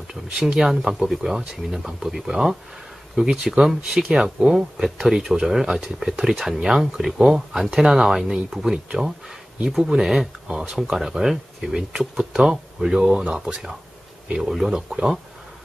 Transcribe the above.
좀 신기한 방법이고요. 재밌는 방법이고요. 여기 지금 시계하고 배터리 조절, 배터리 잔량, 그리고 안테나 나와 있는 이 부분 있죠. 이 부분에 손가락을 왼쪽부터 올려놔 보세요. 올려놓고요.